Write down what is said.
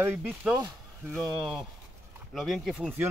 Habéis visto lo bien que funciona.